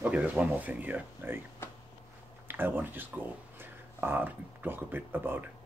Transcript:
Okay, there's one more thing here. I want to just go talk a bit about